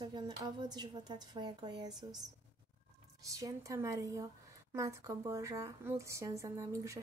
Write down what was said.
Błogosławiony owoc żywota Twojego, Jezus. Święta Maryjo, Matko Boża, módl się za nami grzesznymi.